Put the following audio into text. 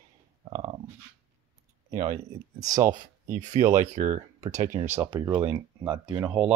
You know, you feel like you're protecting yourself, but you're really not doing a whole lot.